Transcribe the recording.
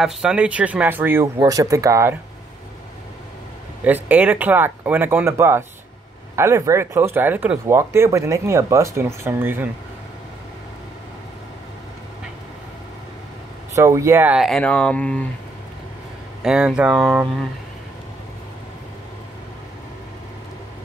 Have Sunday church mass for you, worship the God. It's 8 o'clock when I go on the bus. I live very close to it. I just could have walked there, but they make me a bus student for some reason. So yeah, and.